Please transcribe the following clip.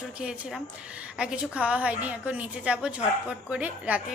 খেয়েছিলাম, আর কিছু খাওয়া হয়নি। এখন নিচে যাব ঝটপট করে রাতে।